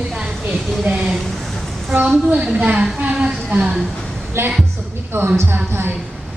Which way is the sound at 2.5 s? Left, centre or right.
Right.